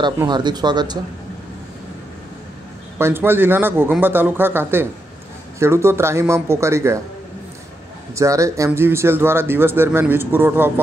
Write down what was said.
આપનું હાર્દિક સ્વાગત છે. પંચમહાલ જિલ્લાના ઘોઘંબા તાલુકા ખાતે ખેડૂતો ત્રાહિમામ પોકારી ગયા, જ્યારે એમજીવીસીએલ દ્વારા દિવસ દરમિયાન વીજ પુરવઠો આપવામાં.